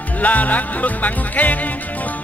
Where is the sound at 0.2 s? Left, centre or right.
Left.